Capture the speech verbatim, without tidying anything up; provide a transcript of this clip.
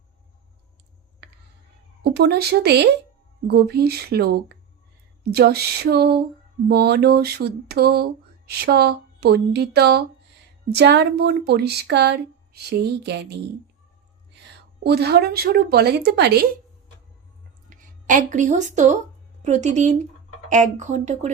উপনিষদে গভীর শ্লোক, যস্য মন শুদ্ধ স পণ্ডিত, যার মন পরিষ্কার সেই জ্ঞানী। উদাহরণস্বরূপ বলা যেতে পারে, এক গৃহস্থ প্রতিদিন এক ঘন্টা করে।